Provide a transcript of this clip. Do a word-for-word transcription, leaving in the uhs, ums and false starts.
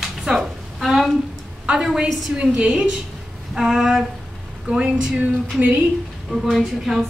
So, um, other ways to engage, uh, going to committee or going to council.